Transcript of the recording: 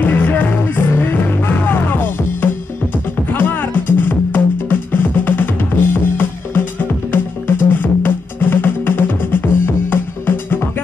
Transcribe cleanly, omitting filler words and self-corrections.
Kamar.